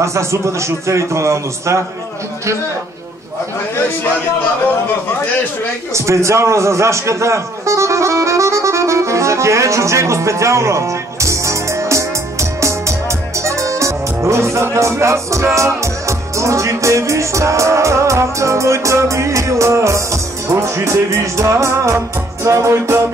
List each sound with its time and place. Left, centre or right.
0.0 s a man's voice: right
5.9 s a sound: right
13.4 s speech: right